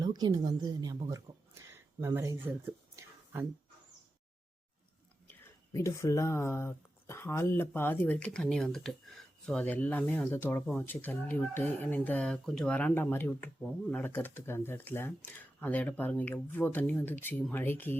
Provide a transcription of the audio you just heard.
அளவுக்கு எனக்கு வந்து ஞாபகம் இருக்கும், மெமரைஸ் இருக்குது. வீடு ஃபுல்லாக ஹாலில் பாதி வரைக்கும் தண்ணி வந்துட்டு, ஸோ அது எல்லாமே வந்து தொடப்பம் வச்சு தள்ளி விட்டு, ஏன்னா இந்த கொஞ்சம் வராண்டா மாதிரி விட்டுருப்போம் நடக்கிறதுக்கு அந்த இடத்துல. அந்த இடம் பாருங்கள் எவ்வளோ தண்ணி வந்துச்சு மழைக்கு.